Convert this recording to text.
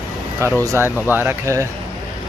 का रोज़ा मुबारक है।